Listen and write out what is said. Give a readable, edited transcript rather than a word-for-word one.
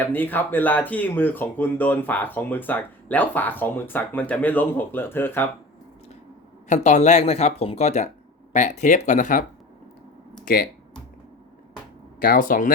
บนี้ครับเวลาที่มือของคุณโดนฝาของหมึกสัก แล้วฝาของหมึกสักมันจะไม่ล้มหกเลอะเทอะครับ ขั้นตอนแรกนะครับ ผมก็จะแปะเทปก่อนนะครับ แกะ กาวสองหน้า